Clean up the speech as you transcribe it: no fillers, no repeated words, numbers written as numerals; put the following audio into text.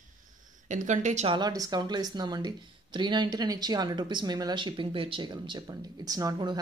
ఎందుకంటే చాలా డిస్కౌంట్లో ఇస్తున్నామండి. 399 ఇచ్చి 100 రూపీస్ మేము ఎలా షిప్పింగ్ పే చేయగలం చెప్పండి? It's not gonna.